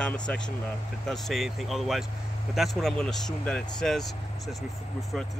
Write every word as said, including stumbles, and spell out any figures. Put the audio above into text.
Comment section uh, if it does say anything otherwise. But that's what I'm gonna assume that it says. It says refer, refer to.